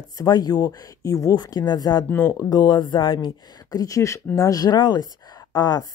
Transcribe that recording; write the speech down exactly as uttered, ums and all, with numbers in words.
Свое и Вовкина заодно глазами. Кричишь, нажралась, а